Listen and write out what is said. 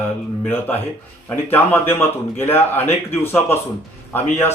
मिळत आहे आणि त्या माध्यमातून गेल्या अनेक दिवसापासून आम्ही या.